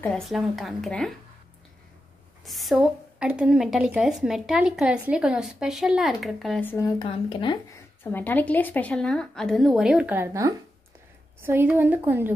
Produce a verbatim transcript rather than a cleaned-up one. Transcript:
கலர்ஸ்லாம் உங்களுக்கு காமிக்கிறேன். ஸோ அடுத்து வந்து metallic colours. Metallic கலர்ஸ்லேயே கொஞ்சம் ஸ்பெஷலாக இருக்கிற கலர்ஸ் வந்து காமிக்கிறேன். ஸோ மெட்டாலிக்லேயே ஸ்பெஷல்னால் அது வந்து ஒரே ஒரு கலர் தான். ஸோ இது வந்து கொஞ்சம்.